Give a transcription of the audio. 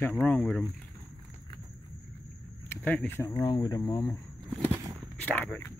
Something wrong with them. I think there's something wrong with them, Mama. Stop it.